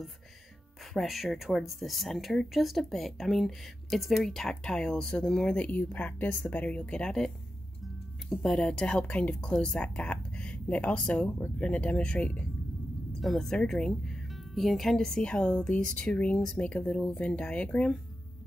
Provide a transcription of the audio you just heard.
Pressure towards the center, just a bit. I mean, it's very tactile, so the more that you practice, the better you'll get at it. But to help kind of close that gap. And I also, we're going to demonstrate on the third ring, you can kind of see how these two rings make a little Venn diagram.